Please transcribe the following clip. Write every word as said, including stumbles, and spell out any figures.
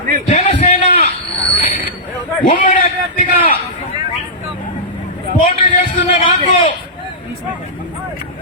జనసేన ఉమ్మడి అభ్యర్థిగా పోటీ చేస్తున్న నాకు.